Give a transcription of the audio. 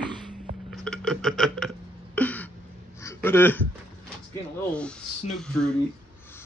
What is? It's getting a little Snoop Trudy.